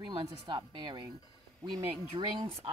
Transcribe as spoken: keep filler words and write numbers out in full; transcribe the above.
Three months to stop bearing. We make drinks.